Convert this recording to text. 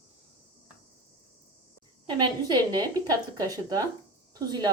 Hemen üzerine bir tatlı kaşığı da tuz ilave.